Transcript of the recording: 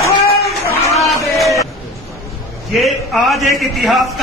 ये आज एक इतिहास का।